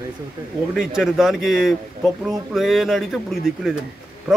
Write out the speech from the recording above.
ఒకటి ఇచ్చారు. దానికి పప్పులు ఉప్పులు ఏమని అడిగితే ఇప్పుడు దిక్కు లేదండి.